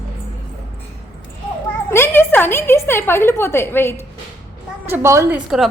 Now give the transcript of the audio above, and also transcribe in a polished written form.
నేను తీస్తా, నేను తీస్తా, పగిలిపోతాయి. వెయిట్, బౌల్ తీసుకురా.